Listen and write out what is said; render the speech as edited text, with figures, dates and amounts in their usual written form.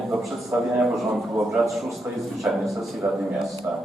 Do przedstawienia porządku obrad szóstej zwyczajnej sesji Rady Miasta.